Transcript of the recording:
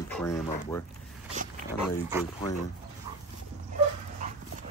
Playing, my boy. I know you just playing.